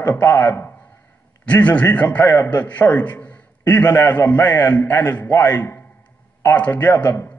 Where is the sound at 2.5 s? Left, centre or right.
Left.